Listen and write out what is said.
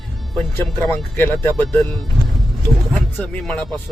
पंचम क्रमांक केला, त्याबद्दल दोघांचं मी मनापासून.